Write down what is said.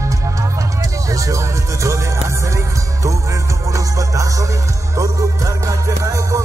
এসে অমৃত জলে আর্সেনিক, তোর পুরুষ বা দার্শনিক, তোর উদ্ধার কার্যে।